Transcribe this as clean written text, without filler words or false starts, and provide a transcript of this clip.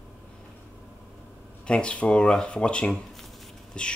Thanks for watching this.